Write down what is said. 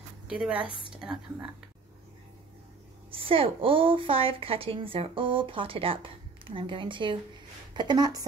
Do the rest and I'll come back. So all 5 cuttings are all potted up, and I'm going to put them outside.